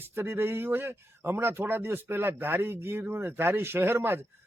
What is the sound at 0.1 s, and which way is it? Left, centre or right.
A man's voice, right.